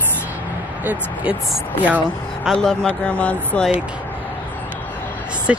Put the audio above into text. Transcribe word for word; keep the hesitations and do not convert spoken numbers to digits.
It's, it's, y'all, I love my grandma's like